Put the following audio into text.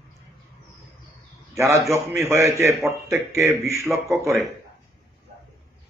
যারা জখমি হয়েছে প্রত্যেককে 20 লক্ষ করে।